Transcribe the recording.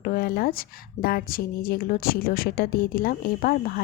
এলাচ, দারচিনি যেগুলো ছিল সেটা দিয়ে দিলাম। এবার।